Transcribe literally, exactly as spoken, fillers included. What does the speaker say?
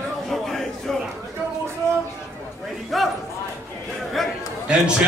And